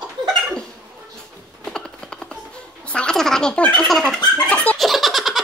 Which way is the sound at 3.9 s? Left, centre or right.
Centre.